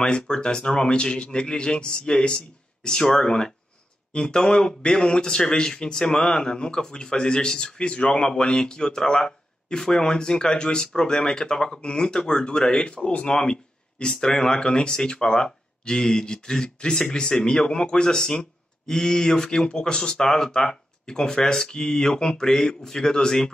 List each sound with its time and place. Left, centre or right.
0.0 s speech: left